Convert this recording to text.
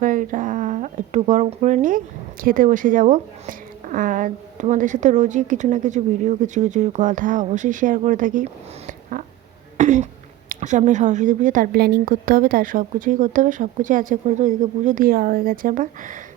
তরকারিটা একটু গরম করে নিয়ে খেতে বসে যাব। আর তোমাদের সাথে রোজই কিছু না কিছু ভিডিও, কিছু কিছু কথা অবশ্যই শেয়ার করে থাকি। সামনে সরস্বতী পুজো, তার প্ল্যানিং করতে হবে, তার সব কিছুই করতে হবে, সব কিছুই আছে করে। ওইদিকে পুজো দেওয়া হয়ে গেছে আমার।